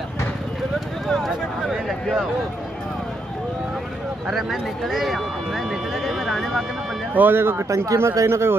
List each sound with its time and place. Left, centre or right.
1.0 s speech: centre
4.3 s speech: centre
7.2 s speech: right
7.7 s speech: right